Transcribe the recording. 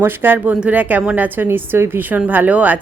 নমস্কার বন্ধুরা, কেমন আছো? নিশ্চয়ই ভীষণ ভালো।